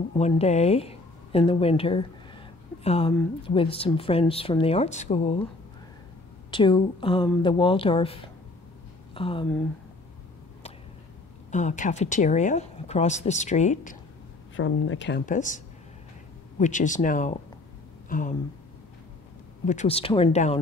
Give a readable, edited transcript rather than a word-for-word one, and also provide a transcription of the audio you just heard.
One day in the winter, with some friends from the art school, to the Waldorf cafeteria across the street from the campus, which is now, which was torn down.